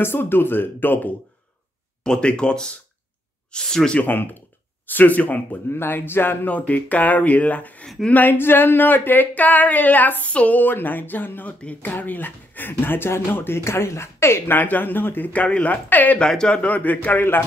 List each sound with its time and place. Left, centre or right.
0.0 s speech: left
2.0 s speech: centre
4.0 s speech: left
5.7 s speech: left
6.4 s speech: left
14.6 s speech: left
16.2 s speech: centre
16.6 s speech: left